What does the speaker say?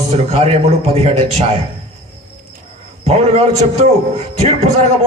కార్యములు 17 అధ్యాయం. పౌలు గారు చెప్తూ తీర్పు జరగబో.